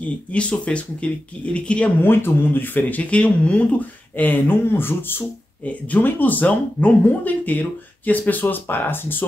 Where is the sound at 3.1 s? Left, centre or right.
Left.